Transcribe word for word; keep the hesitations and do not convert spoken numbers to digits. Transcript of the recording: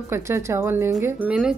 कच्चा चावल लेंगे। मैंने।